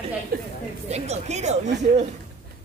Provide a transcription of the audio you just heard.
Chẳng còn khí độ như xưa.